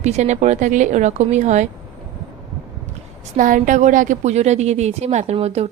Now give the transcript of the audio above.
বিছানায় পড়ে থাকলে ওরকমই হয়। স্নানটা করে আগে পুজোটা দিয়ে দিয়েছি, মাথার মধ্যে।